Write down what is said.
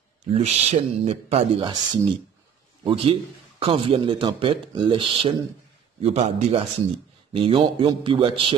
Le chêne n'est pas déraciné. Ok? Quand viennent les tempêtes, les chênes, yo pa derasine. Men yon pye bwa chèn.